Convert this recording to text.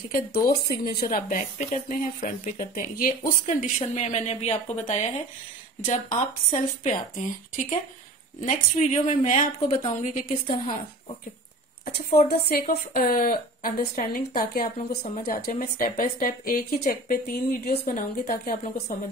ठीक है, दो सिग्नेचर आप बैक पे करते हैं, फ्रंट पे करते हैं। ये उस कंडीशन में मैंने अभी आपको बताया है जब आप सेल्फ पे आते हैं। ठीक है, नेक्स्ट वीडियो में मैं आपको बताऊंगी कि किस तरह। ओके, अच्छा, for the sake of understanding, ताकि आप लोगों को समझ आ जाए, मैं step by step एक ही चेक पे 3 वीडियोस बनाऊंगी ताकि आप लोगों को समझ।